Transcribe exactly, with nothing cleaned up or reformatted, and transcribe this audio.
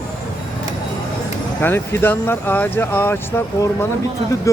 Yani fidanlar ağaca, ağaçlar ormana bir türlü.